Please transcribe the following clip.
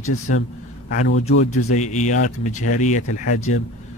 الجسم عن وجود جزيئيات مجهرية الحجم.